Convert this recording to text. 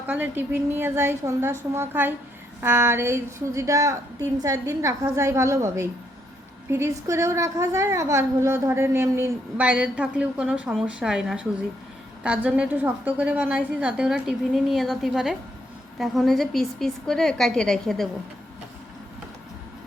সকালে টিফিন নিয়ে যাই, সন্ধ্যার সময় খাই। আর এই সুজিটা 3-4 দিন রাখা যায় ভালোভাবেই, ফ্রিজ করেও রাখা যায়, আবার হলো ধরেন এমনি বাইরে থাকলেও কোনো সমস্যা হয় না সুজি। তার জন্য একটু শক্ত করে বানাইছি যাতে ওরা টিফিনই নিয়ে যেতে পারে। এখন এই যে পিস পিস করে কাটিয়ে রেখে দেবো।